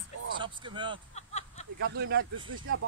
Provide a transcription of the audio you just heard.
Ich hab's gehört. Ich hab nur gemerkt, das ist nicht der.